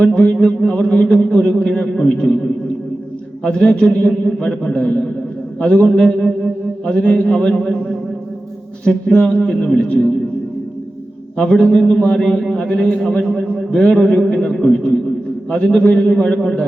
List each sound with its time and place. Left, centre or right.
0.0 s a man's voice: centre
11.3 s a man's voice: centre